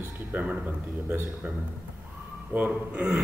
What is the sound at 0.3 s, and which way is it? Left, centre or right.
Speech, centre.